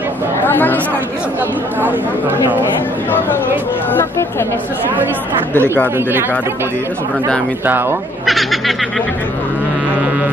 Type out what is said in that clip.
Ma le scarpe sono da buttare. Ma perché hai messo su quelle scarpe? Delikado, delikado po dito. Sobrang daming tao.